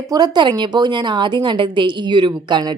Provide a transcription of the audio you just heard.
പുറത്തിറങ്ങിയപ്പോൾ ഞാൻ ആദ്യം കണ്ടത് ഈ ഒരു ബുക്കാണ്.